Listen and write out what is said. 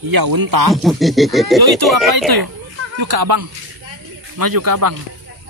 Iya, unta. Yo, itu apa itu? Yuk ke abang. Maju ke abang.